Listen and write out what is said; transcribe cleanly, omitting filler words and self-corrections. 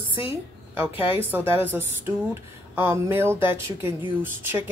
Okay, so that is a stewed meal that you can use chicken.